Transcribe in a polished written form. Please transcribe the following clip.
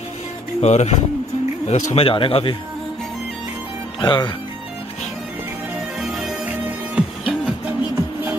और रिस्क में जा रहे हैं काफ़ी।